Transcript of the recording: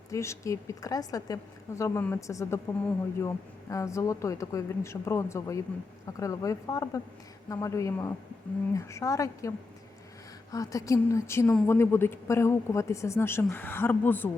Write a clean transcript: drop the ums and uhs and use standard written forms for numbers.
Трішки підкреслити. Зробимо це за допомогою золотої, такої, вірніше, бронзової акрилової фарби. Намалюємо шарики. Таким чином вони будуть перегукуватися з нашим гарбузом.